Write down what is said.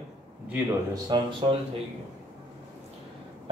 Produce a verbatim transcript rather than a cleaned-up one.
Zero. એટલે સમ solve થઈ ગયો.